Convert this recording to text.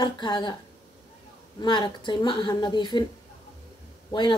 Dharkaaga maaragtay ma aha nadiifin, waa inaad.